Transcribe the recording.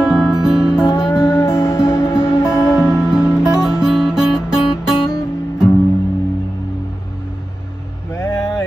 Where